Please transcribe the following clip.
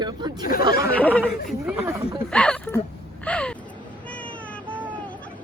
10번 뛰고 나가면.